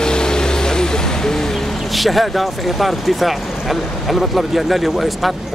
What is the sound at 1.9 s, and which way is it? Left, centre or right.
Speech, centre.